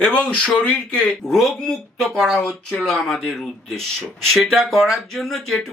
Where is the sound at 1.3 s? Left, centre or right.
Centre.